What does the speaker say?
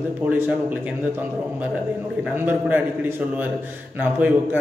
போலீஸால் உங்களுக்கு எந்த தொந்தரவும் வராது. என்னுடைய நண்பர் கூட அடிக்கடி சொல்லுவார், நான் போய் உட்காந்து.